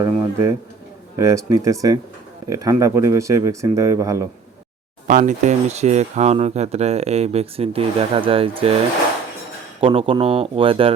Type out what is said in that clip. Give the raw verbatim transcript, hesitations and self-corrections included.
মধ্যে রেস্ট নিতেছে। ঠান্ডা পরিবেশে ভ্যাকসিন দেওয়াই ভালো। পানিতে মিশিয়ে খাওয়ানোর ক্ষেত্রে এই ভ্যাকসিনটি দেখা যায় যে কোনো কোনো ওয়েদার।